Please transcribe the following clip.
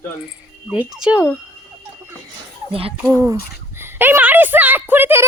দেখছো? দেখো, এই মারিস না, এক্ষুনি তেরে।